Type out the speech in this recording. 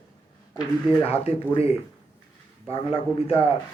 কবিদের হাতে পড়ে বাংলা কবিতা।